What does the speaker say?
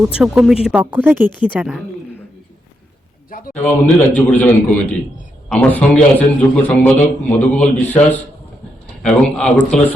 উৎসব কমিটির পক্ষ থেকে কি জানান? সেবা মন্দির রাজ্য পরিচালন কমিটি। আমার সঙ্গে আছেন যুগ্ম সম্পাদক মধুগোপাল বিশ্বাস এবং আগরতলা।